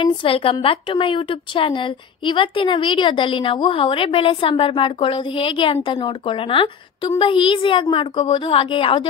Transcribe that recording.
Friends, welcome back to my YouTube channel. ಇವತ್ತಿನ ವಿಡಿಯೋದಲ್ಲಿ ನಾವು ಅವರೆಬೇಳೆ ಸಾಂಬಾರು ಮಾಡ್ಕೊಳ್ಳೋದು ಹೇಗೆ ಅಂತ ನೋಡ್ಕೊಳ್ಳೋಣ. ತುಂಬ ಈಸಿಯಾಗಿ ಮಾಡ್ಕೋಬೋದು, ಹಾಗೆ ಯಾವುದೇ